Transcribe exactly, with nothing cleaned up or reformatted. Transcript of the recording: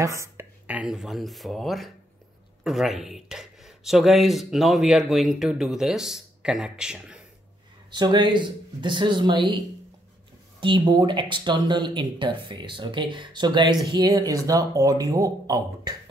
Left and one for right. So guys, now we are going to do this connection. So guys, this is my keyboard external interface. Okay, so guys, here is the audio out.